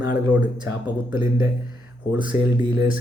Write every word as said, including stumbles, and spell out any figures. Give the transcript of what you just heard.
ആളുകളോട്, ചാപ്പകുത്തലിന്റെ wholesale dealers.